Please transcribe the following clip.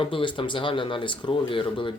Робили ж там загальний аналіз крові, робили.